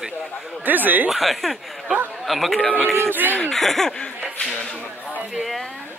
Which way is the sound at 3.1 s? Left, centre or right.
Right.